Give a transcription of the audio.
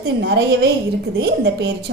நிறையவே இருக்குது இந்த பேரிச்சம்.